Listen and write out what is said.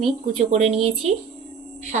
আমি কুচো করে নিয়েছি।